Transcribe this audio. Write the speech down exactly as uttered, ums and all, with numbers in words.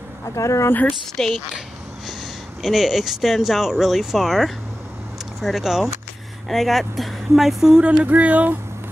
I got her on her stake, and it extends out really far for her to go. And I got my food on the grill.